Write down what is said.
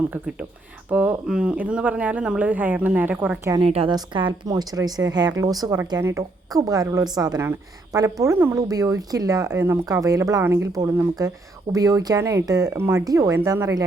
നമുക്ക് കിട്ടും. അപ്പോൾ ഇതെന്ന് പറഞ്ഞാൽ നമ്മൾ ഹെയറിന് നേരെ കുറയ്ക്കാനായിട്ട്, അത് scalp moisturise, hair loss കുറയ്ക്കാനായിട്ടൊക്കെ ഉപകാരമുള്ളൊരു സാധനമാണ്. പലപ്പോഴും നമ്മൾ ഉപയോഗിക്കില്ല, നമുക്ക് അവൈലബിൾ ആണെങ്കിൽ പോലും നമുക്ക് ഉപയോഗിക്കാനായിട്ട് മടിയോ എന്താണെന്നറിയില്ല.